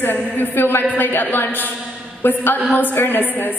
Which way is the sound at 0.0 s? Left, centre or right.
Left.